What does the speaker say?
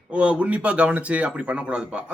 உன்னிப்பா கவனிச்சு அப்படி பண்ணக்கூடாதுப்பா.